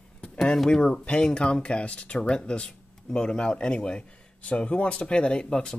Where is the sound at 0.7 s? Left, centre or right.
Centre.